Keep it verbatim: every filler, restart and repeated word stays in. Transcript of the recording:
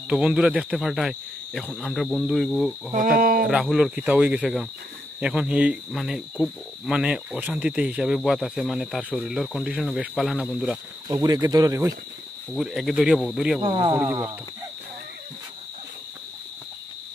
তো বন্ধুরা দেখতে পাঠায় এখন আমরা বন্ধু এগু হঠাৎ রাহুলের খিতা হয়ে গেছে গা। এখন হি মানে খুব মানে অশান্তিতে হিসাবে বোয়াত আছে, মানে তার শরীরের কন্ডিশনও বেশ পালা না বন্ধুরা। ওগুর একে ধরে রে, ওই ওগুর একে দরিয়াবো দরিয়াবো পড়ে যাব একটা।